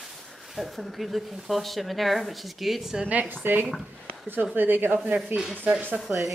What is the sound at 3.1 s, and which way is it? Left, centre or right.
Speech, right.